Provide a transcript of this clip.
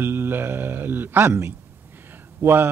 العامي.